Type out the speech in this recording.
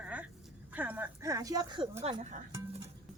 หาเชือกขึงก่อนนะคะ